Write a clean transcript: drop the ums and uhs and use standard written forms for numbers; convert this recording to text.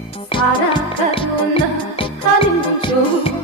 살아가도 나는 좋아.